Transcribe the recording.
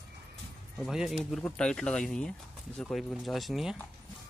और भैया ईंट बिल्कुल टाइट लगाई हुई है, जिसे कोई भी गुंजाइश नहीं है।